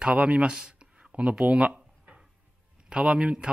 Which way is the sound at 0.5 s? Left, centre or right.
Centre.